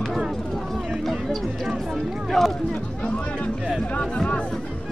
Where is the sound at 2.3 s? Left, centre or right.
Centre.